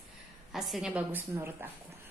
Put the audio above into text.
Hasilnya bagus menurut aku.